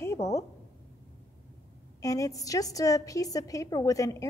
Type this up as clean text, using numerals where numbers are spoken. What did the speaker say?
Table, and it's just a piece of paper with an